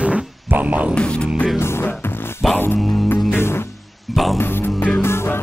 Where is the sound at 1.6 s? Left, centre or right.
Left.